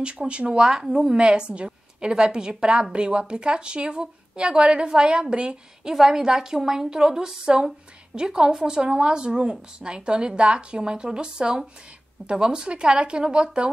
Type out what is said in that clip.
Gente continuar no Messenger. Ele vai pedir para abrir o aplicativo e agora ele vai abrir e vai me dar aqui uma introdução de como funcionam as rooms, né? Então ele dá aqui uma introdução. Então vamos clicar aqui no botão.